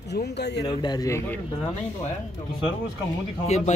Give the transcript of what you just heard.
Zoom का लोग डर जाएंगे। डराना ही तो है। तो सर, वो उसका मुंह दिखाओ। ये।